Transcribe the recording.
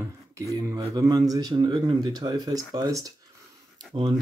gehen, weil wenn man sich in irgendeinem Detail festbeißt und